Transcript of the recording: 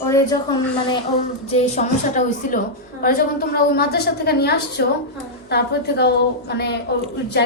ওরে যখন মানে ওর যে সমস্যাটা হয়েছিল, ওরে যখন তোমরা ওই মাদ্রাসা থেকে নিয়ে আসছো, তারপর থেকে ও মানে ওর।